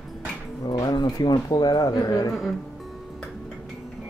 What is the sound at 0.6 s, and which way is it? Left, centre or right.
Speech, left.